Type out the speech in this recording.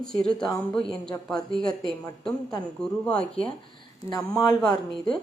சிறுதாம்பு என்ற பதிகத்தை மட்டும் தன் குருவாகிய நம்மாழ்வார் மீது